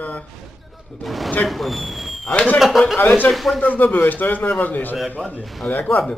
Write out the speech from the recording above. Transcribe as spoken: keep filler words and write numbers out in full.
Tutaj checkpoint. Ale checkpoint, ale checkpointa zdobyłeś, to jest najważniejsze. Ale jak ładnie. Ale jak ładnie.